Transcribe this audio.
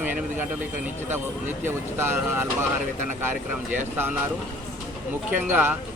8 గంటలు ఇక్కడ నిత్య ఉచిత అల్పాహార వితరణ కార్యక్రమం చేస్తూ ఉన్నారు. ముఖ్యంగా.